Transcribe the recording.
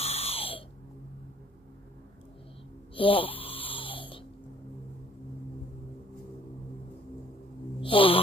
Yeah.